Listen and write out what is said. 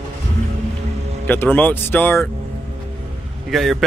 Got the remote start. You got your